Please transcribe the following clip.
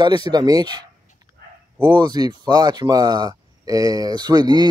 Encarecidamente, Rose, Fátima, Sueli.